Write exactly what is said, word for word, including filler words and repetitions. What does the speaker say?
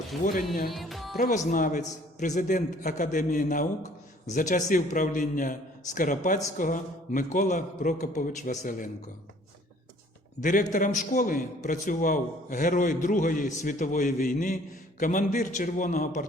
Творення, правознавець, президент Академії наук за часів правління Скоропадського Микола Прокопович Василенко. Директором школи працював герой Другої світової війни, командир Червоного.